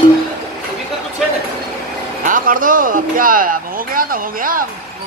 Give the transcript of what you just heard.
हाँ कर दो, अब क्या है, अब हो गया तो हो गया।